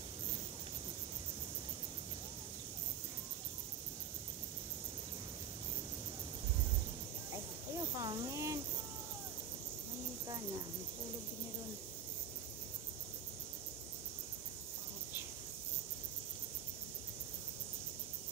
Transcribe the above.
Ay, ayaw hangin. Hangin ka na. Mahulog din ron. Ouch.